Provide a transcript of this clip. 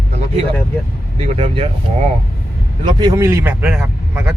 แต่รถพี่ ดีกว่าเดิมเยอะ ดีกว่าเดิมเยอะโอ้โหรถพี่เขามี remap ด้วยนะครับ มันก็